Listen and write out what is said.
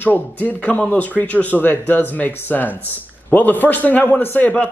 Control did come on those creatures, so that does make sense. Well, the first thing I want to say about